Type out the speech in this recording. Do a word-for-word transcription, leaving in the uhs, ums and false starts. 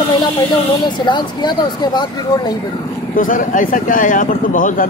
महीना पहले उन्होंने शिलान्यास किया था, उसके बाद भी रोड नहीं बनी। तो सर ऐसा क्या है यहाँ पर? तो बहुत ज़्यादा।